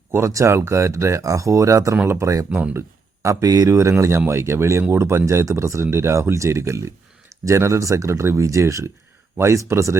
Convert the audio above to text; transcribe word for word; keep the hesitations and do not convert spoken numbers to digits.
കുറച്ച് ആൾക്കാരുടെ അഹോരാത്രമുള്ള പ്രയത്നമുണ്ട്. ആ പേരുവിവരങ്ങൾ ഞാൻ വായിക്കാം. Veliyankode panchayat president Rahul Cherikkallu, general secretary Vijesh, vice president.